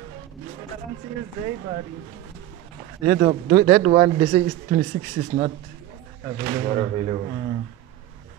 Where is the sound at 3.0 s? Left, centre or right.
Right.